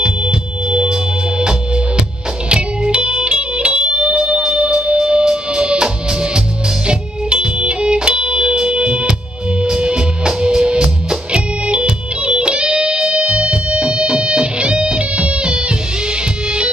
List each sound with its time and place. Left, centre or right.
0.0 s music: right
2.5 s music: right
6.9 s music: right